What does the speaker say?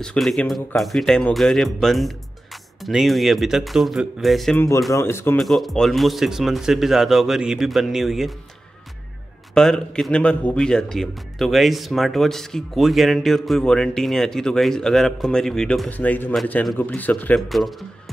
इसको लेके मेरे को काफ़ी टाइम हो गया और ये बंद नहीं हुई है अभी तक। तो वैसे मैं बोल रहा हूँ इसको मेरे को ऑलमोस्ट 6 मंथ से भी ज़्यादा होगा और ये भी बंद नहीं हुई है, पर कितने बार हो भी जाती है। तो guys smart watch की कोई गारंटी और कोई वारंटी नहीं आती। तो गाइज़ अगर आपको हमारी वीडियो पसंद आई तो हमारे चैनल को प्लीज़ सब्सक्राइब करो।